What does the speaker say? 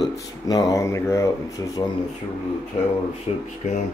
It's not on the grout, it's just on the surface of the tail or sip skim.